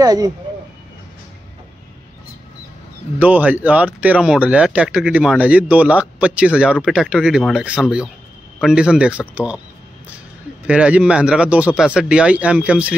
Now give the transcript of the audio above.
है जी 2013 मॉडल है। ट्रैक्टर की डिमांड है जी 2,25,000 रुपये ट्रैक्टर की डिमांड है किसान भाइयों। कंडीशन देख सकते हो आप। फिर है जी महिंद्रा का 265 DI MKM।